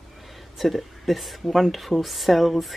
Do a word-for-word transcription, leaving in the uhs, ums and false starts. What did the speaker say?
so that this wonderful cells.